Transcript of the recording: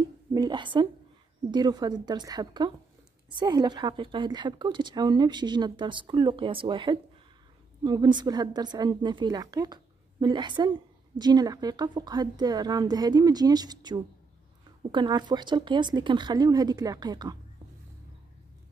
من الأحسن ديروا في هذا الضرس الحبكة، سهلة في الحقيقة هاد الحبكة وتتعاوننا باش يجينا الضرس كله قياس واحد. وبالنسبة لهاد الضرس عندنا فيه العقيق، من الأحسن تجينا العقيقة فوق هاد الراند هادي، ما تجيناش في الثوب، وكنعرفوا حتى القياس اللي كنخليو لهذيك العقيقة.